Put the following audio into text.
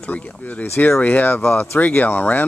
3 gallons. Beauties. Here we have 3 gallon.